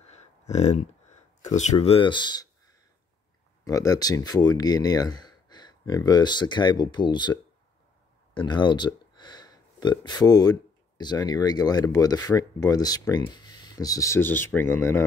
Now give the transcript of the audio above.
And of course reverse, like that's in forward gear now. Reverse, the cable pulls it and holds it. But forward is only regulated by the spring. There's a scissor spring on that.